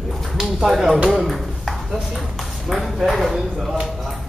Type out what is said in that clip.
Não tá gravando? Tá sim. Mas não pega a mesa lá. Tá.